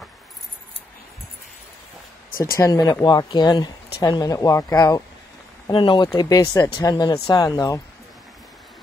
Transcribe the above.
It's a 10-minute walk in, 10-minute walk out. I don't know what they base that 10 minutes on, though.